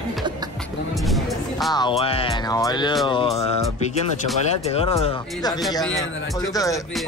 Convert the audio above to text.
Ah, bueno, boludo. Piqueando chocolate, gordo. Sí, la está pidiendo, la Un poquito de.